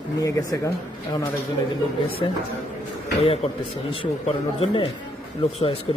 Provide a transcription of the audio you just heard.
নিয়ে গেছে গা। এখন আরেকজন এই যে লোক গেছে, ইয়া করতেছে, ইস্যু করানোর জন্যে লোক চয়েস করে।